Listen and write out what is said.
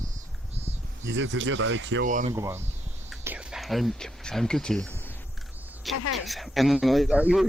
이제 드디어 날 귀여워하는구만. I'm cutie. And you.